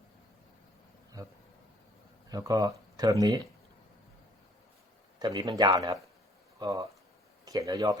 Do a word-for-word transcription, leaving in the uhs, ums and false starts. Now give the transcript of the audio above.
ครับ แล้วก็เทอมนี้ เทอมนี้มันยาวนะครับ ก็เขียนย่อๆ